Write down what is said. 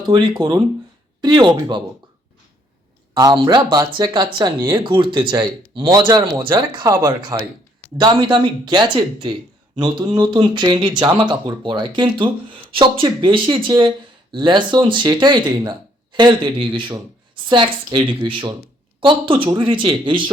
তৈরি করুন। প্রিয় অভিভাবক, আমরা বাচ্চা কাচ্চা নিয়ে ঘুরতে যাই, মজার মজার খাবার খাই, দামি দামি গ্যাজেট দিই, নতুন নতুন ট্রেন্ডি জামা কাপড় পরাই, কিন্তু সবচেয়ে বেশি যে লেসন সেটাই দেই না, health education, sex education. কত জরুরি যে এইসব।